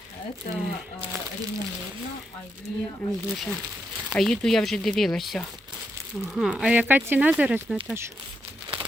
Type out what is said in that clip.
Это рівномірно, а є Дуже. Аїду я вже дивилася. Ага. А яка ціна зараз, Наташу?